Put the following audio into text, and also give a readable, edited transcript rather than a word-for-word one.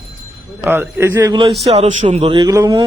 আর এই যে এগুলো হচ্ছে আরো সুন্দর, এগুলো।